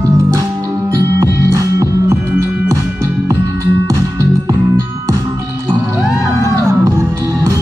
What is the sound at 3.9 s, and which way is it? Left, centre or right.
Music, right.